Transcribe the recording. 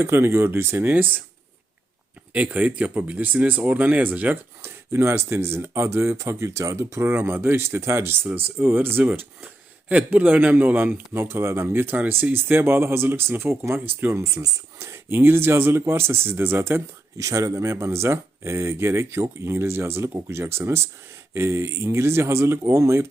Ekranı gördüyseniz e-kayıt yapabilirsiniz. Orada ne yazacak? Üniversitenizin adı, fakülte adı, program adı, işte tercih sırası, ıvır zıvır. Evet, burada önemli olan noktalardan bir tanesi, isteğe bağlı hazırlık sınıfı okumak istiyor musunuz? İngilizce hazırlık varsa sizde zaten işaretleme yapmanıza gerek yok. İngilizce hazırlık okuyacaksanız. İngilizce hazırlık olmayıp